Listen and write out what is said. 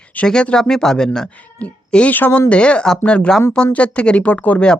সেক্ষেত্রে আপনি পাবেন না। এই সম্বন্ধে আপনার গ্রাম পঞ্চায়েত থেকে রিপোর্ট করবে।